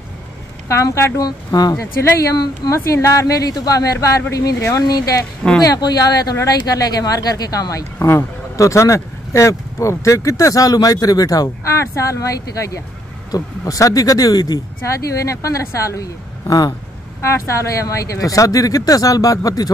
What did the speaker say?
काम काढूं। हाँ। सिलाई हम मशीन लार मेली तो बा मेरे बाहर बड़ी मींद रेवण नहीं दे। हाँ। कोई आवे तो लड़ाई कर ले के मारे घर के काम आई। हाँ, तो थने थे कितने साल माइतरे बैठा हो? 8 साल माइते काढ़िया। तो शादी कदी हुई थी? शादी हुई ने 15 साल हुई है। हाँ। 8 साल होया माइते बैठा। तो शादी रे कितने साल बाद पति?